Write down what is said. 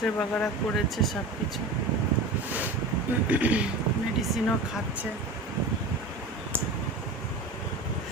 বাগারা করেছে সব কিছু, মেডিসিনও খাচ্ছে।